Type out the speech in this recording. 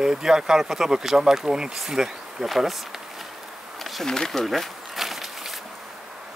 Diğer Karpat'a bakacağım. Belki onunkisini de yaparız. Şimdilik böyle.